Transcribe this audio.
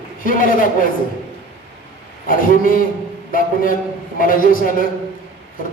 हे मला दाखवायचं आणि हे मी दाखवण्यात मला यश आलं.